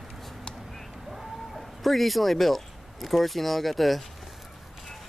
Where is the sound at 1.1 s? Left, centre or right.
Centre.